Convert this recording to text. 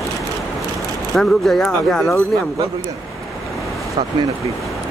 Ma'am रुक जाइए, आगे अलाउड नहीं हमको। साथ में ना प्लीज।